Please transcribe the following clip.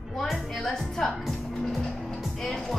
1, and let's tuck. And 1.